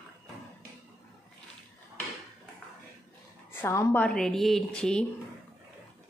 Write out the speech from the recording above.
Sambar ready ஆயிடுச்சு.